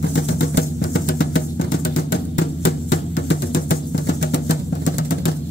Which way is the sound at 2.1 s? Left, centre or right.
Left.